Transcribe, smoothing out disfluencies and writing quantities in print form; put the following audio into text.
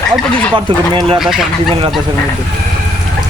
অল্প কিছু পার্থক্য মেল রাতাস আর ফিমেল রাতাসের মধ্যে।